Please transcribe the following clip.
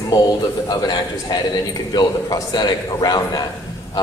Mold of an actor's head, and then you can build a prosthetic around that.